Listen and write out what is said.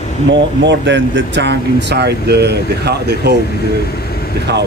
More than the tank inside the home, the house.